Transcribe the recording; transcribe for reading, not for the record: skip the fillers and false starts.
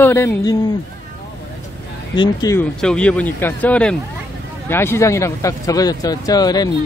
쩌렘 닌끼우 저 위에 보니까 쩌렘 야시장이라고 딱 적어졌죠. 쩌렘.